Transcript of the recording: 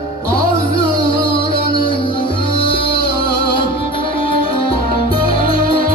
Arzulanıp.